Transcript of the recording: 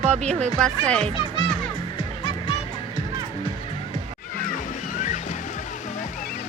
Побігли в басейн.